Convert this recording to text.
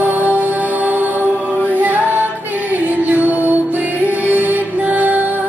Як він любить нас.